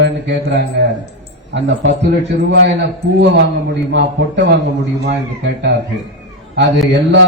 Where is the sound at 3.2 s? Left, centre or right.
Right.